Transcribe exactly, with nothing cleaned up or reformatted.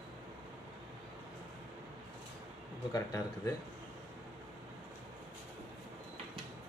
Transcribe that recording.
இப்போ கரெக்டாக இருக்குது.